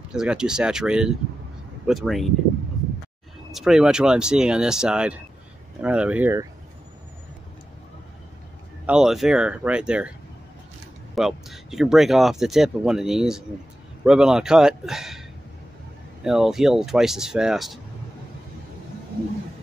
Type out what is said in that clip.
Because it got too saturated with rain. It's pretty much what I'm seeing on this side. And right over here. Aloe vera right there. Well, you can break off the tip of one of these and rub it on a cut. It'll heal twice as fast.